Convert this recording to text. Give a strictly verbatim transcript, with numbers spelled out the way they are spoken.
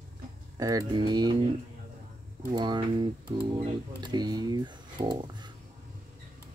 Admin one two three four.